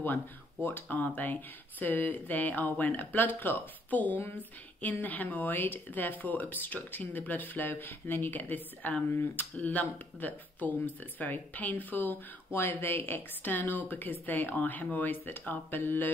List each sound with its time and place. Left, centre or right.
0.7 s speech: left